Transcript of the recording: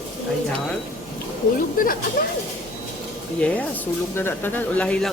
Ayan. Hulog na na tanan. Yes, hulog na na tanan. Ulahi lang.